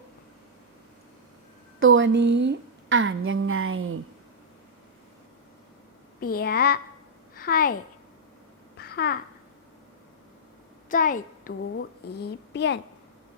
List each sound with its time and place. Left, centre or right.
1.8 s a woman's voice: right
6.1 s a child's voice: left
8.8 s babbling: left
10.8 s a child's voice: left